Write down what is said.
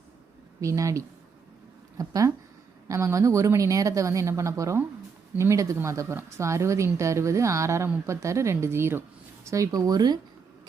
வினாடி. அப்போ நம்ம அங்கே வந்து ஒரு மணி நேரத்தை வந்து என்ன பண்ண போகிறோம்? நிமிடத்துக்கு மாற்ற போகிறோம். So 60 into 60, 6 6 36, 2 0. ஸோ இப்போ ஒரு